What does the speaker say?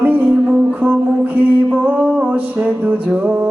মুখোমুখি বসে দুজন।